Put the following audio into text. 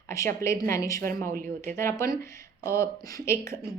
असे आपले ज्ञानेश्वर माऊली होते. तर आपण एक.